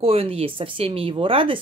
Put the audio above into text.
Он есть, со всеми его радостями.